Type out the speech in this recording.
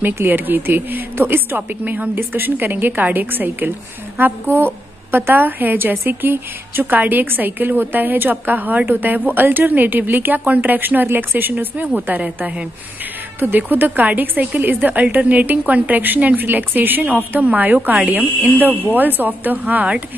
में क्लियर की थी। तो इस टॉपिक में हम डिस्कशन करेंगे कार्डियक साइकिल। आपको पता है जैसे कि जो कार्डियक साइकिल होता है, जो आपका हार्ट होता है, वो अल्टरनेटिवली क्या कॉन्ट्रैक्शन और रिलैक्सेशन उसमें होता रहता है। तो देखो, the cardiac cycle is the alternating contraction and relaxation of the myocardium in the walls of the heart।